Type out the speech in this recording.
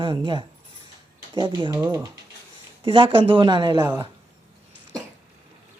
हां, घ्या, त्यात घ्या. हो, ती झाकण धुवून आणायला हवा.